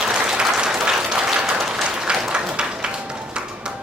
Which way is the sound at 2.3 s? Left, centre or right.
Right.